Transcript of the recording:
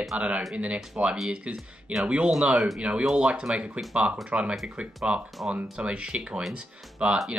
I don't know, in the next 5 years, because, you know, we all know, you know, we all like to make a quick buck or try to make a quick buck on some of these shit coins, but, you